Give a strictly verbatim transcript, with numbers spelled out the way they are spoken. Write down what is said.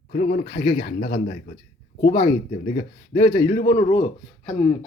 그런 거는 가격이 안 나간다 이거지. 고방이기 때문에. 그러니까 내가 이제 일본으로 한.